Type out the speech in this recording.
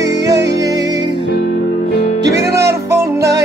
Yeah. Give me the night for night.